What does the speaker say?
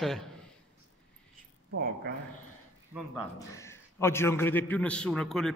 Poca, non tanto. Oggi non crede più nessuno, e quello è il